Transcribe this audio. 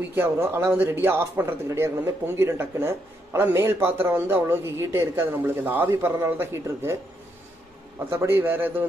குயிக்காக வரும். ஆனால் வந்து ரெடியாக ஆஃப் பண்ணுறதுக்கு ரெடியாக இருக்கணுமே, பொங்கிடும் டக்குன்னு. ஆனால் மேல் பாத்திரம் வந்து அவ்வளோக்கு ஹீட்டே இருக்காது நம்மளுக்கு. இந்த ஆவி படுறதுனால தான் ஹீட் இருக்குது. மற்றபடி வேறு எதுவும்.